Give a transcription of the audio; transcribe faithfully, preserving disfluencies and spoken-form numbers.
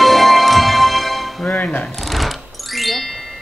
Very nice.